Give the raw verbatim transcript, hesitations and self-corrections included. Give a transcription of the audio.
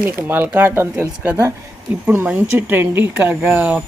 మీకు మల్కాటన్ తెలుసు కదా, ఇప్పుడు మంచి ట్రెండీ.